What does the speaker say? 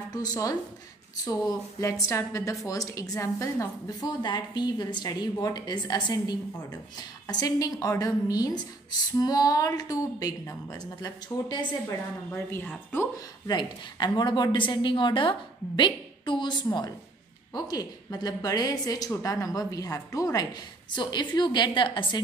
To solve. So let's start with the first example. Now before that we will study what is ascending order. Ascending order means small to big numbers, मतलब छोटे से बड़ा number we have to write. And what about descending order? Big to small. Okay, मतलब बड़े से छोटा number we have to write. So if you get the ascending